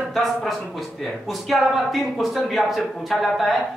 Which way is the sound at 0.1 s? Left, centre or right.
Centre.